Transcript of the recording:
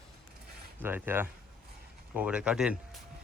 જાય ત્યાં કોવડે કાઢીને.